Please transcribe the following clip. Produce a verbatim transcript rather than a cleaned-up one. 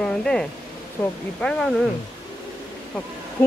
그러는데 저 이 빨간은 막.